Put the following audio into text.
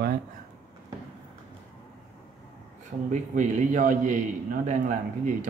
Không biết vì lý do gì nó đang làm cái gì.